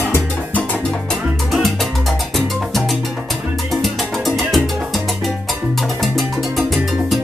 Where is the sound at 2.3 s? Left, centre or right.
Centre.